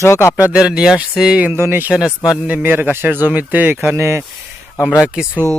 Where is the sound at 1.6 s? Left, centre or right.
Right.